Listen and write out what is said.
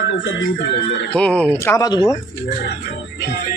कहाँ बा दूध?